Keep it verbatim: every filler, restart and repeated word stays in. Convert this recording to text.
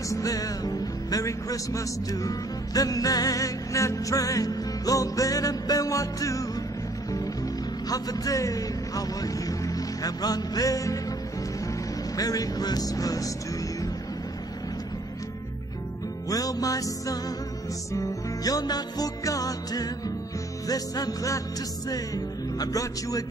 There. Merry Christmas to the nang na train, long ben and ben what do. Half a day, how are you? And run bay. Merry Christmas to you. Well, my sons, you're not forgotten. This I'm glad to say. I brought you a